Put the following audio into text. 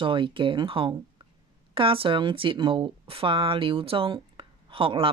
在頸項，加上睫毛，化了妝，鶴立。